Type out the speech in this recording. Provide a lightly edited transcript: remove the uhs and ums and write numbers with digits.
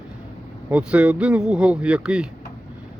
Оцей один вугол, який.